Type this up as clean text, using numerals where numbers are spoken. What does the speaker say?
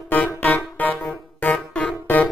(no speech)